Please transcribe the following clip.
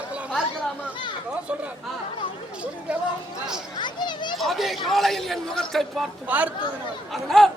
பார்க்கலாமா? அதான் சொல்றார். சூரியதேவா, அதே காலையில் என் முகத்தை பார்த்ததனால் அதனால்.